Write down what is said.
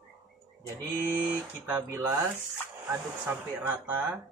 Jadi kita bilas, aduk sampai rata.